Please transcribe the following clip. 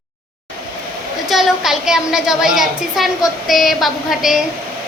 তো চলো, কালকে আমরা সবাই যাচ্ছি স্নান করতে বাবুঘাটে।